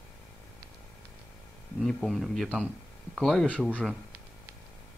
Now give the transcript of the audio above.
Не помню, где там клавиши уже.